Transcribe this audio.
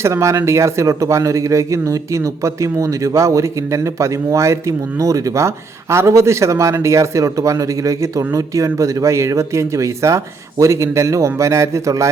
ശതമാനം DRC ഒട്ടുപാലിന് ഒരു കിലോയ്ക്ക് 133 രൂപ, ഒരു കിൻഡലിന് 13,300 രൂപ. 60% DRC ഒട്ടുപാലിന് ഒരു കിലോയ്ക്ക് 99 രൂപ 75 പൈസ, ഒരു കിൻഡലിന് 9,900.